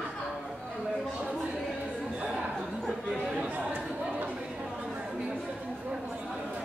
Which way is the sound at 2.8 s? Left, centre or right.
Centre.